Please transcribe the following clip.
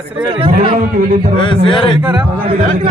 గృహంలోకి వెళ్ళిన తర్వాత.